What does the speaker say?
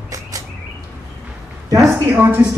Does the artist